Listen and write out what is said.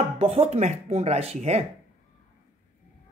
बहुत महत्वपूर्ण राशि है।